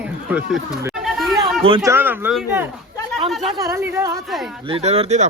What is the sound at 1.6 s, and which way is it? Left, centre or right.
Speech, centre.